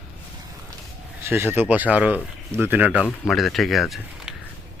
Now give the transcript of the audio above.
সেই সাথে পাশে আরও 2-3টা ডাল মাটিতে ঠেকে আছে।